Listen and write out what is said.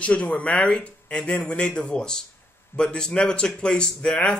Children were married and then when they divorced. But this never took place thereafter.